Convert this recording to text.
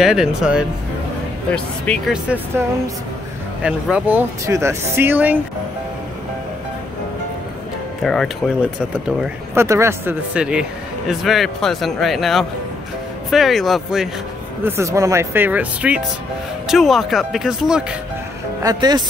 Dead inside. There's speaker systems and rubble to the ceiling. There are toilets at the door. But the rest of the city is very pleasant right now. Very lovely. This is one of my favorite streets to walk up because look at this.